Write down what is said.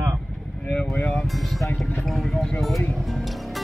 Yeah, well, I'm just thinking before we're gonna go eat.